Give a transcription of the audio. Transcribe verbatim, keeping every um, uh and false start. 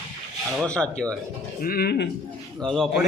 અને વરસાદ કહેવાય. હમ. જો.